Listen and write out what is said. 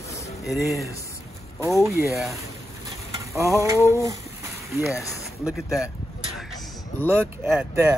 It is. Oh yeah. Oh yes. Look at that. Look at that.